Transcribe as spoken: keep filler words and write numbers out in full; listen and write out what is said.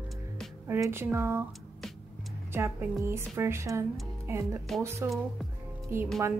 Original Japanese version and also the